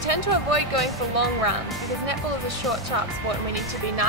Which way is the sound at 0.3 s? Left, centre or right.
Right.